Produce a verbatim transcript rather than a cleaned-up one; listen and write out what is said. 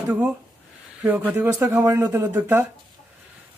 প্রিয় ক্ষতিগ্রস্ত খামারের নতুন উদ্যোক্তা।